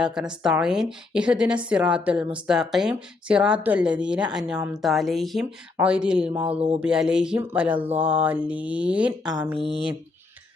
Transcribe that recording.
നസ്തഈൻ ഇഹ്ദിന സിറാത്തുൽ മുസ്തഖീം സിറാത്തുൽ ലദീന അൻഅംത അലൈഹിം ഗൈറിൽ മഗ്ളൂബി അലൈഹിം വലദ്ദാലീൻ. ആമീൻ.